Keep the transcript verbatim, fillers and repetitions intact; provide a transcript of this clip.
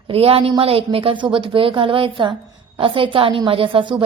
रिया आणि मला एकमेकांसोबत वेळ घालवायचा असायचा आणि माझ्या सासूबाई.